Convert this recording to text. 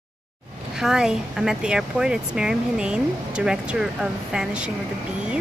Hi, I'm at the airport. It's Maryam Henein, director of Vanishing of the Bees.